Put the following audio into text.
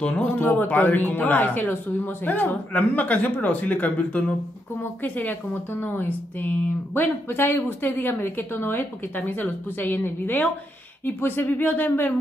Tono, estuvo Un nuevo tonito, padre como la... ahí se lo subimos en short. Bueno, La misma canción, pero sí le cambió el tono. ¿Cómo que sería? Como tono, bueno, pues ahí usted dígame de qué tono es, porque también se los puse ahí en el video. Y pues se vivió Denver.